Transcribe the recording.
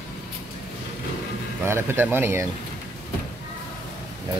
Glad I put that money in. No